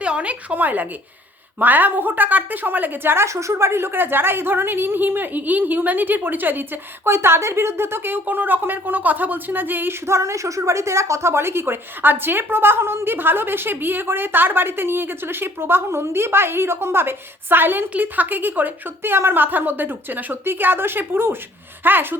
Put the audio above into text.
অনেক সময় লাগে, মায়া মোহটা কাটতে সময় লাগে। যারা শ্বশুরবাড়ির লোকেরা যারা এই ধরনের ইনহিউম্যানিটির পরিচয় দিচ্ছে, কই তাদের বিরুদ্ধে তো কেউ কোনো রকমের কোনো কথা বলছে না যে এই ধরনের শ্বশুরবাড়িতে এরা কথা বলে কি করে। আর যে প্রবাহ নন্দী ভালোবেসে বিয়ে করে তার বাড়িতে নিয়ে গেছিলো, সেই প্রবাহ নন্দী বা এই রকমভাবে সাইলেন্টলি থাকে কি করে, সত্যি আমার মাথার মধ্যে ঢুকছে না। সত্যি কি আদর্শে পুরুষ? হ্যাঁ।